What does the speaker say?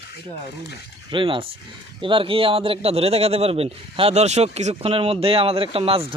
রুই মাছ। এবার কি আমাদের একটা ধরে দেখাতে পারবেন? হ্যাঁ দর্শক, কিছুক্ষণের মধ্যেই আমাদের একটা মাছ।